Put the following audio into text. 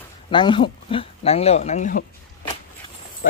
นั่งแล้ว นั่งแล้ว นั่งแล้ว ไป